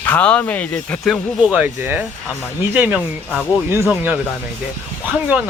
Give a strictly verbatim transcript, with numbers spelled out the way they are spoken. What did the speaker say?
다음에 이제 대통령 후보가 이제 아마 이재명하고 윤석열, 그 다음에 이제 황교안.